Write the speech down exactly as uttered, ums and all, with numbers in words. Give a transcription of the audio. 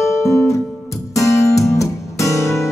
(no speech)